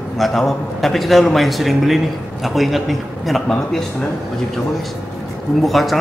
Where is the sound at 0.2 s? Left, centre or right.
Centre.